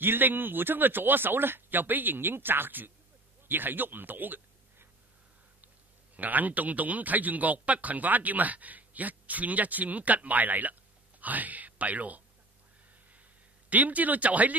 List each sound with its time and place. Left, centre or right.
0.0 s speech: right
6.1 s a man's voice: right
13.7 s a man's voice: right